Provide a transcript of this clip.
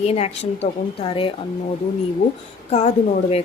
ಏನು ಆ್ಯಕ್ಷನ್ ತಗೊತಾರೆ ಅನ್ನೋದು ನೀವು ಕಾದು ನೋಡಬೇಕು.